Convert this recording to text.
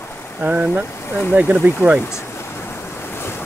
And they're going to be great.